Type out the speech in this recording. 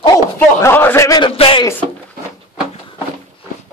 Oh, fuck! Almost hit me in the face!